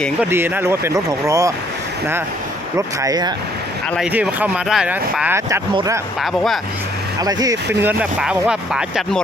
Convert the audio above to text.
ก๋งก็ดีนะหรือว่าเป็นรถหกล้อนะฮะรถไถฮะอะไรที่เข้ามาได้นะป๋าจัดหมดฮะป๋าบอกว่า อะไรที่เป็นเงินนะป๋าบอกว่าป๋าจัดหมด